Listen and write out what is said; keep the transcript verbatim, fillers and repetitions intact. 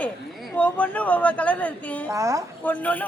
ஒவ்வொன்றும் ஒவ்வொரு கலர்ல இருக்கு. ஆ? ஒன்னொன்னு.